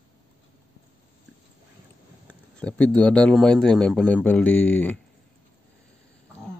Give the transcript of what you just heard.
Tapi itu ada lumayan tuh yang nempel-nempel di.